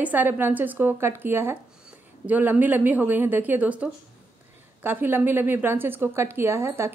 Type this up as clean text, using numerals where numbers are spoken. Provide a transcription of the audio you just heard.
कई सारे ब्रांचेस को कट किया है जो लंबी लंबी हो गई हैं। देखिए दोस्तों, काफ़ी लंबी लंबी ब्रांचेस को कट किया है ताकि।